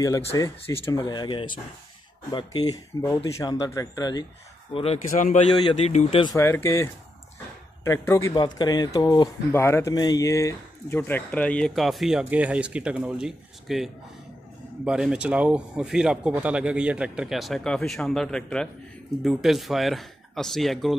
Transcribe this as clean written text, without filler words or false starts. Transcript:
अलग से सिस्टम लगाया गया है इसमें। बाकी बहुत ही शानदार ट्रैक्टर है जी। और किसान भाइयों, यदि ड्यूटेज फायर के ट्रैक्टरों की बात करें तो भारत में ये जो ट्रैक्टर है ये काफ़ी आगे है इसकी टेक्नोलॉजी। इसके बारे में चलाओ और फिर आपको पता लगा कि ये ट्रैक्टर कैसा है। काफ़ी शानदार ट्रैक्टर है ड्यूटेज फायर 80 एग्रो।